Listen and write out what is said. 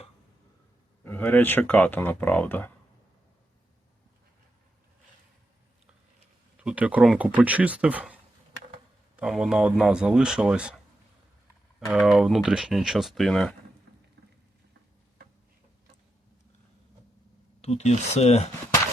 Гаряча катана, правда. Тут я кромку почистив, там вона одна залишилась внутрішньої частини. Тут я все.